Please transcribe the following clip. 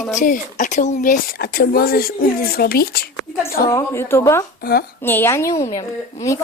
Ty, a ty umiesz, a ty możesz u mnie zrobić? Co? YouTube'a? Aha. Nie, ja nie umiem. Mój